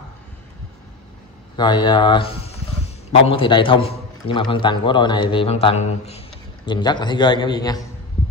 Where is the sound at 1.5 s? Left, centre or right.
Centre.